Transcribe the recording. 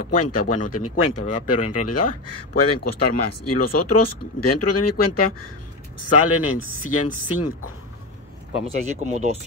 Cuenta, bueno, de mi cuenta, ¿verdad? Pero en realidad pueden costar más. Y los otros dentro de mi cuenta salen en 105. Vamos a decir como